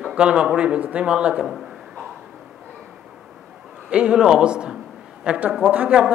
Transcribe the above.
কলেমা পড়িয়ে ফেলছে, তুমি মানলা কেন? এই হলো অবস্থা। একটা কথাকে আপনার।